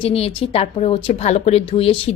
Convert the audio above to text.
নিয়েছি, তারপরে হচ্ছে ভালো করে ধুয়ে।